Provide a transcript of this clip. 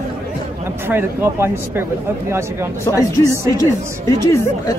And pray that God by His Spirit will open the eyes of your understanding. So is Jesus?